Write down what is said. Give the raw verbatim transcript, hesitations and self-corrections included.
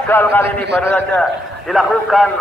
Gagal kali ini baru saja dilakukan.